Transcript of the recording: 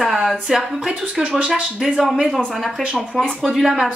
C'est à peu près tout ce que je recherche désormais dans un après-shampoing. Et ce produit là m'a